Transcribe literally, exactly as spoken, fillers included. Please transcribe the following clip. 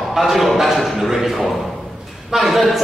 它就有单球群的 radical 了。那你在